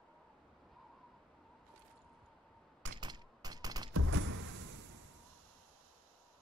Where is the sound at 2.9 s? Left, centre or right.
Right.